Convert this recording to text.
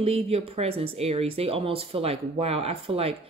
Leave your presence, Aries. They almost feel like, wow, I feel like